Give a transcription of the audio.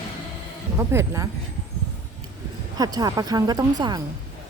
มันก็เผ็ดนะ ผัดฉ่าปลาคังก็ต้องสั่ง